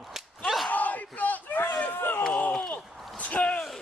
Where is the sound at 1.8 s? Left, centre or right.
Left.